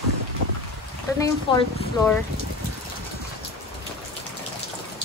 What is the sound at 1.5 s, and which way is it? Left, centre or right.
Speech, centre.